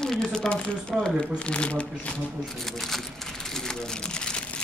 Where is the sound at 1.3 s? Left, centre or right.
Centre.